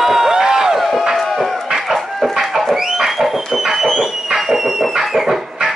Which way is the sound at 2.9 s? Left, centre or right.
Centre.